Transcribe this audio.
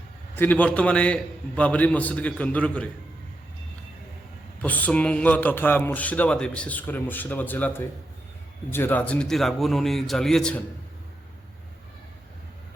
তিনি বর্তমানে বাবরি মসজিদকে কেন্দ্র করে পশ্চিমবঙ্গ তথা মুর্শিদাবাদে, বিশেষ করে মুর্শিদাবাদ জেলাতে যে রাজনীতির আগুন উনি জ্বালিয়েছেন।